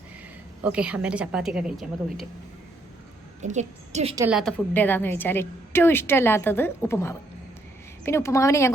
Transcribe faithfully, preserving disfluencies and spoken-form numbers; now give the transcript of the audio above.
Okay, അമ്മേന്റെ ചപ്പാത്തിയൊക്കെ കഴിക്കാം നമുക്ക് പോയിട്ട്. എനിക്ക് ഏറ്റവും ഇഷ്ടമില്ലാത്ത ഫുഡ് ഏതാണെന്ന് ചോദിച്ചാൽ ഏറ്റവും ഇഷ്ടമില്ലാത്തത് ഉപ്പുമാവ്. പിന്നെ ഉപ്പുമാവിനെ ഞാൻ.